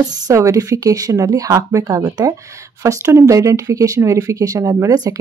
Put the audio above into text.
ವೆರಿಫಿಕೇಷನಲ್ಲಿ ಹಾಕಬೇಕಾಗುತ್ತೆ. ಫಸ್ಟು ನಿಮ್ದು identification verification ಆದಮೇಲೆ ಸೆಕೆಂಡ್.